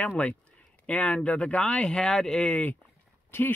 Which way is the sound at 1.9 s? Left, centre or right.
Centre.